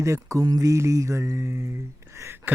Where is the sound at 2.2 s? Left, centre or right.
Right.